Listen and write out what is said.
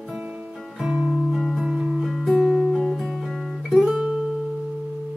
(no speech)